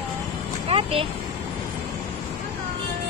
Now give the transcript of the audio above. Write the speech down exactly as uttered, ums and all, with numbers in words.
Kate.